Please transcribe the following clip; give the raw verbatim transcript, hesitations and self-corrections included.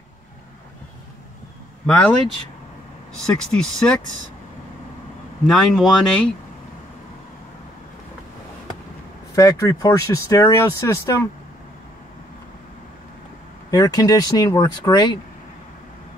Mileage, sixty-six nine one eight. Factory Porsche stereo system. Air conditioning works great.